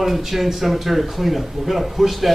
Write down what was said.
Wanted to change cemetery cleanup. We're gonna push that.